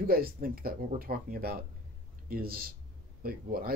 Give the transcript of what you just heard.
You guys think that what we're talking about is like what I